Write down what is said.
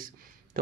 Então,